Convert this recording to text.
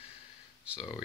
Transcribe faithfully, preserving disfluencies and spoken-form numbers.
So.